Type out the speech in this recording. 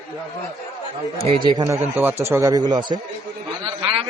এই যে এখানেও কিন্তু বাচ্চা সহ গাভীগুলো আছে।